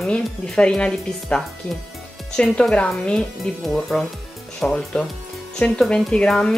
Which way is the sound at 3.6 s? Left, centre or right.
Centre.